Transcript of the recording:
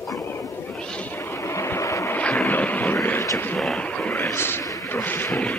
Corpus. Clamore de voco est profundus.